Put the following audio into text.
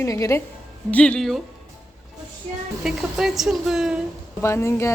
Güne göre geliyor. Ve kapı açıldı. Babaannen geldi.